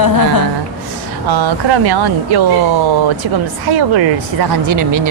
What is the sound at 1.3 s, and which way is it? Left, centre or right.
Speech, right.